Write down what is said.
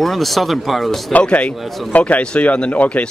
We're on the southern part of the state. Okay. So that's on Okay, so you're on the okay.